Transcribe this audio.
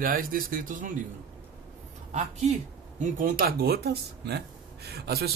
Descritos no livro. Aqui, um conta-gotas, né? As pessoas